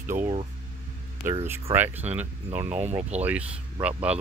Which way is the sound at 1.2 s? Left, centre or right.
Centre.